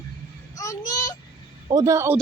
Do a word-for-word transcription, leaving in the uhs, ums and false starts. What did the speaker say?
Anne. O da o.